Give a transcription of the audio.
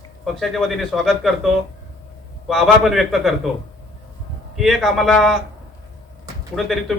पक्षाच्या वतीने स्वागत करतो व आभार पण व्यक्त करतो की एक आम्हाला कुठेतरी तुम्ही.